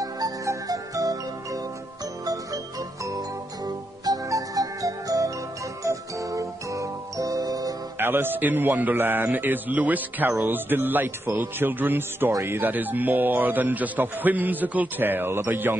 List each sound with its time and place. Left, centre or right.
0.0 s music: right
3.1 s music: right
5.9 s music: right
8.0 s a man's voice: right